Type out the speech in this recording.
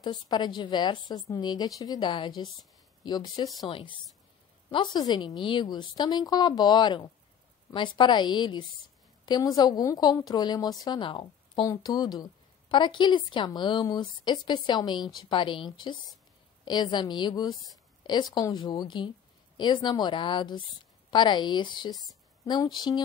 Para diversas negatividades e obsessões. Nossos inimigos também colaboram, mas para eles temos algum controle emocional. Contudo, para aqueles que amamos, especialmente parentes, ex-amigos, ex-cônjuge, ex-namorados, para estes não tínhamos.